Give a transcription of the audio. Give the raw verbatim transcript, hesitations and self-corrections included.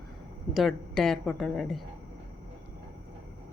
ದೊಡ್ಡ ಏರ್ಪೋರ್ಟು ನೋಡಿ.